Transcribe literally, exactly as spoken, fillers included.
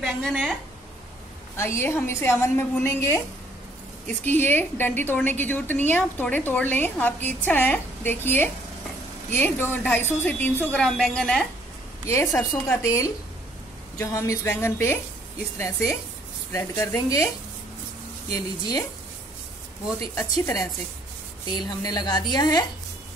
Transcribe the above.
बैंगन है, आइए हम इसे अवन में भूनेंगे। इसकी ये डंडी तोड़ने की जरूरत नहीं है, आप तोड़े तोड़ लें, आपकी इच्छा है। देखिए ये दो ढाई सौ से तीन सौ ग्राम बैंगन है। ये सरसों का तेल जो हम इस बैंगन पे इस तरह से स्प्रेड कर देंगे। ये लीजिए, बहुत ही अच्छी तरह से तेल हमने लगा दिया है।